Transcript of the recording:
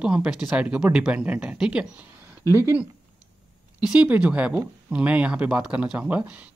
तो हम पेस्टिसाइड के ऊपर डिपेंडेंट हैं, ठीक है। लेकिन इसी पे जो है वो मैं यहाँ पे बात करना चाहूँगा।